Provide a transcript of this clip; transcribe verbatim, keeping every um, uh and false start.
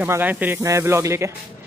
हम आ गए फिर एक नया ब्लॉग लेके।